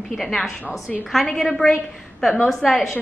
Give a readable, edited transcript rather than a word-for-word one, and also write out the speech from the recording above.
Compete at nationals. So you kind of get a break, but most of that it's just